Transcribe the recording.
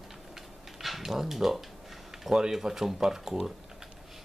Andando. Qua io faccio un parkour.